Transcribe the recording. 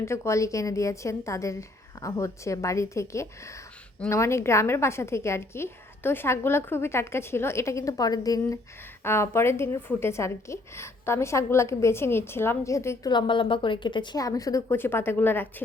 Colleague এনে দিয়েছেন তাদের হচ্ছে বাড়ি থেকে, মানে গ্রামের বাসা থেকে আর কি। তো শাকগুলো খুবই টাটকা ছিল। এটা কিন্তু পরের দিনের ফুটেজ আর কি। তো আমি শাকগুলোকে বেছে নিচ্ছিলাম, যেহেতু একটু লম্বা লম্বা করে কেটেছি, আমি শুধু কচি পাতাগুলো রাখছিলাম।